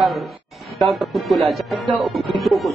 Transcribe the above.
जाकर खुद को लाचार किया और दूसरों को।